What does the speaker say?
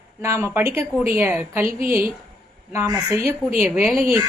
நாம் படிக்கக்கூடிய கல்வியை நாம் செய்யக்கூடிய வேலையை.